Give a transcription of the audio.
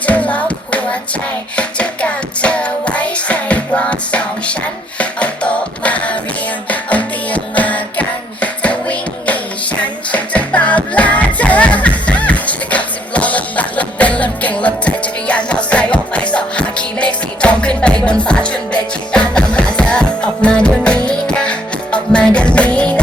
จะล็อกหัวใจ จะกักเธอไว้ใส่กลอนสองชั้น เอาโต๊ะมาเรียง เอาเตียงมากัน ถ้าวิ่งหนีฉัน ฉันจะตามล่าเธอ ฉันจะขับสิบล้อรถบัสรถเบนซ์รถเก๋งรถไถจักรยานมอไซค์ออกไปเสาะหาขี่เมฆสีทองขึ้นไปบนฟ้าชวนเบจิต้าตามหาเธอ ออกมาเดี๋ยวนี้นะ ออกมาเดี๋ยวนี้นะ